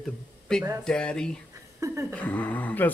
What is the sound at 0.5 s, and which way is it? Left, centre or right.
Speech, centre.